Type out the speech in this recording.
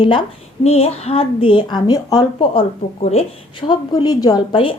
নিলাম। নিয়ে হাত দিয়ে আমি অল্প অল্প করে সবগুলি জলপাই।